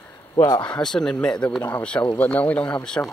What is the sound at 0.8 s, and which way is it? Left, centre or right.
Speech, centre.